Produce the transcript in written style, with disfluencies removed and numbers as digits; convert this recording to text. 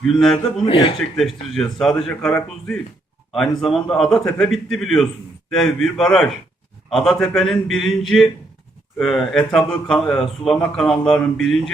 Günlerde bunu gerçekleştireceğiz. Sadece Karakuz değil. Aynı zamanda Adatepe bitti biliyorsunuz. Dev bir baraj. Adatepe'nin birinci etabı, sulama kanallarının birinci